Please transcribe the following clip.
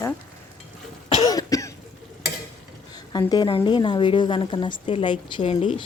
అంతేనండి. నా వీడియో కనుక నచ్చితే లైక్ చేయండి.